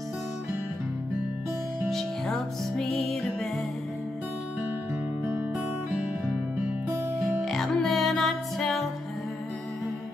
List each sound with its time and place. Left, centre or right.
1.9 s music: centre
5.9 s music: centre
7.4 s music: centre